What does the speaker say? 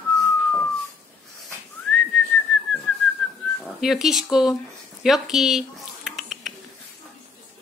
Jokíšku, Joki.